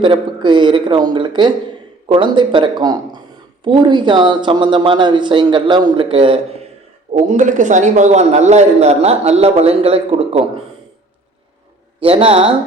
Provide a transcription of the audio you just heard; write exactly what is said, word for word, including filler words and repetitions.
பிறப்புக்கு இருக்கிறவங்களுக்கு குழந்தை பிறக்கும். பூர்வீகம் சம்பந்தமான விஷயங்கள்ல உங்களுக்கு உங்களுக்கு சனி பகவான் நல்லா இருந்தார்னா நல்ல பலன்களை கொடுக்கும். ஏன்னா.